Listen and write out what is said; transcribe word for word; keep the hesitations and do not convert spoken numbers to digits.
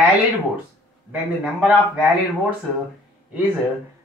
Valid votes. Then the number of valid votes is.